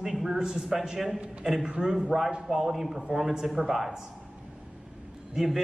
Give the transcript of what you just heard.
Rear suspension and improved ride quality and performance it provides. The